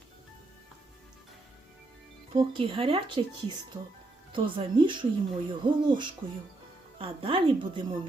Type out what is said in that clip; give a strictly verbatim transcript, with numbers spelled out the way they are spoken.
Поки гаряче тісто, то замішуємо його ложкою, а далі будемо.